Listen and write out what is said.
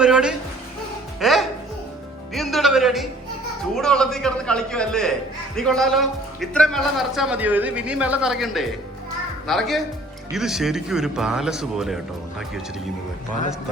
പരിപാടി? നീ എന്താണ് പരിപാടി? ചൂടുവെള്ളത്തിൽ കിടന്ന് കളിക്കുവല്ലേ? നീ കൊള്ളാലോ. ഇത്രയും വെള്ളം നിറച്ചാ മതിയോ? ഇത് ഇനിയും വെള്ളം നിറയ്ക്കണ്ടേ? നിറയ്ക്കേ. ഇത് ശരിക്കും ഒരു പാലസ് പോലെ കേട്ടോ ഉണ്ടാക്കി വെച്ചിരിക്കുന്നത്. പല.